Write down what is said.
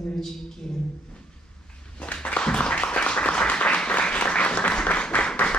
Келин.